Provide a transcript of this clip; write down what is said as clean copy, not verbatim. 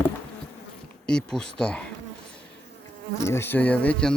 І пуста. І ось я витягнув.